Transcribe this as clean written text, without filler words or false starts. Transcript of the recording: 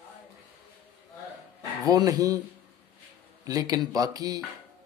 वो नहीं, लेकिन बाकी।